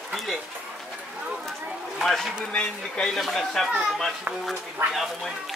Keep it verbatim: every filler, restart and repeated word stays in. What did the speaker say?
Pile. Masibu men likaila mana sapu masibu kin yamomen.